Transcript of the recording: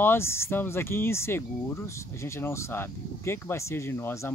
Nós estamos aqui inseguros, a gente não sabe o que vai ser de nós.